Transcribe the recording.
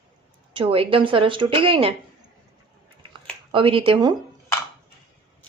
જો, એકદમ સરસ તૂટી ગઈ ને? આવી રીતે હું.